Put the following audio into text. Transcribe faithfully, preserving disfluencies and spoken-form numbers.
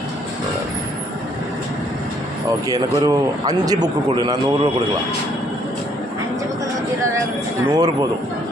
Okay, எனக்கு ஒரு அஞ்சு புக்கு கொடு. நான் நூறுரூவா கொடுக்கலாம். அஞ்சு புக்கு நூற்றி இருபது ரூபா கொடுத்துருக்கேன். நூறு போதும்.